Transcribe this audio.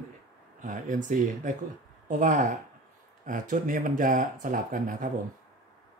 NC ได้เพราะว่า ชุดนี้มันจะสลับกันนะครับผม